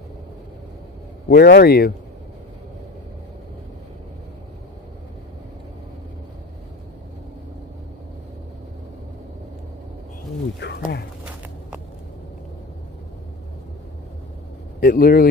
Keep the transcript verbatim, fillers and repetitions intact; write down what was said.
Where are you? Holy crap. It literally